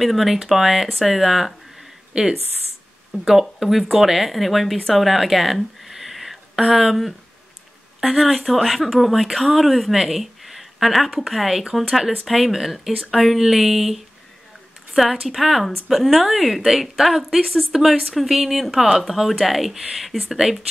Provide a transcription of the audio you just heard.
Me the money to buy it so that we've got it and it won't be sold out again. And then I thought, I haven't brought my card with me, and Apple Pay contactless payment is only £30. But no, this is the most convenient part of the whole day, is that they've